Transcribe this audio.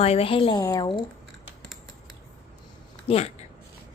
อยไว้ให้แล้ว เนี่ย